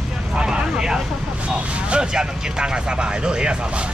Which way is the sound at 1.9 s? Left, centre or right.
Right.